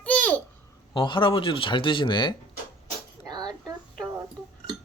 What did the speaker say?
어, 할아버지도 잘 드시네. 나도 또.